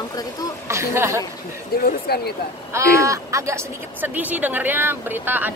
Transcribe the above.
Bangkrut itu Diluruskan Mita. Agak sedikit sedih sih dengarnya berita.